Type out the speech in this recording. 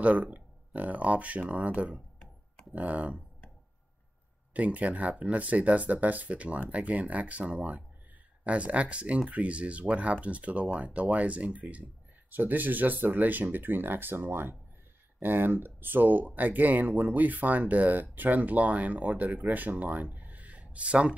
Option or another thing can happen. Let's say that's the best fit line. Again, X and Y. As X increases, what happens to the Y? The Y is increasing. So this is just the relation between X and Y. And so again, when we find the trend line or the regression line,